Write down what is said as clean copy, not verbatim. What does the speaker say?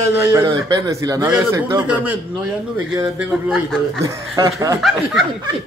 Pero depende, si la novia aceptó, pues. No, ya no me queda, tengo flojito.